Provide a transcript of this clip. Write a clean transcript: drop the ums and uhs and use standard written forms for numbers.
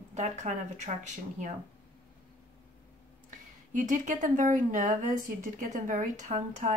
That kind of attraction here. You did get them very nervous. You did get them very tongue-tied.